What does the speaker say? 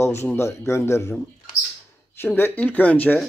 Kılavuzunu da gönderirim. Şimdi ilk önce